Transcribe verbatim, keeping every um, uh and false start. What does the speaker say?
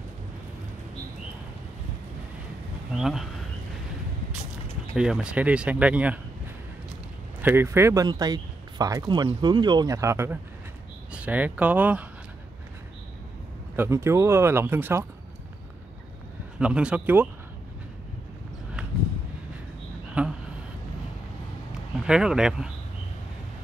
Đó. Bây giờ mình sẽ đi sang đây nha. Thì phía bên tay phải của mình hướng vô nhà thờ sẽ có tượng Chúa lòng thương xót, lòng thương xót Chúa. Đó. Mình thấy rất là đẹp.